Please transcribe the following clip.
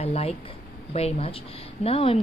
I like very much. Now I'm